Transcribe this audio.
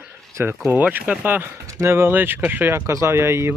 Це квочка та невеличка, що я казав, я її.